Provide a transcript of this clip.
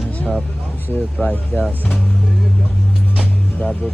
সব কিছু প্রাইস দেওয়া আছে। যাদের।